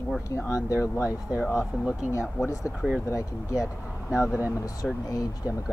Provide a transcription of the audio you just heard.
Working on their life, they're often looking at what is the career that I can get now that I'm at a certain age demographic.